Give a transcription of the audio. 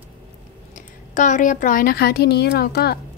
ก็เรียบร้อยนะคะ ทีนี้เราก็